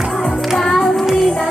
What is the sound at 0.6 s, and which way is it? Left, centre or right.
Music, centre.